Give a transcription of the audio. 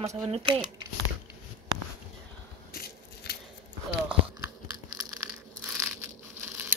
Myself a new paint. Ugh.